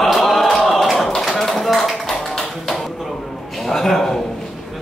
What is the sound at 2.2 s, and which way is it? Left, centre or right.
Music, centre.